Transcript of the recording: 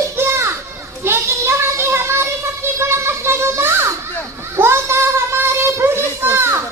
गया, लेकिन यहाँ की हमारी सबसे बड़ा मसला जो था वो था हमारे पुलिस का।